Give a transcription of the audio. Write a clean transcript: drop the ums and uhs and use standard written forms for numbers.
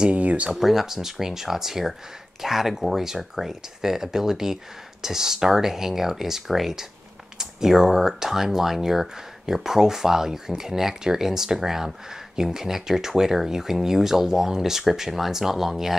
To use. I'll bring up some screenshots here. Categories are great. The ability to start a Hangout is great. Your timeline, your profile, you can connect your Instagram, you can connect your Twitter, you can use a long description. Mine's not long yet.